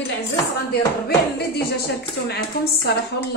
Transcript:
العزاز غندير الربيع اللي déjà شاركته معكم. الصراحة.